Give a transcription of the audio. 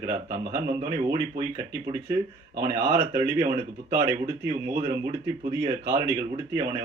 தன் மகன் வந்தோடனே ஓடி போய் கட்டி பிடிச்சு அவனை ஆற தழுவி அவனுக்கு புத்தாடை உடுத்தி மோதிரம் உடுத்தி புதிய காலணிகள் உடுத்தி அவனை.